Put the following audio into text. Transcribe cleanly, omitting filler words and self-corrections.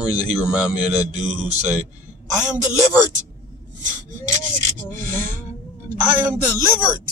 Reason he remind me of that dude who say, I am delivered. I am delivered.